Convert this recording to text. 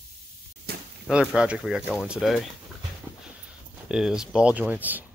Another project we got going today is ball joints.